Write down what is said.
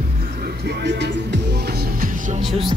Чувствую.